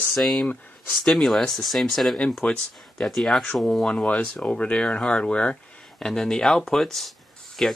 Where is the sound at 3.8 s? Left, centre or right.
Centre.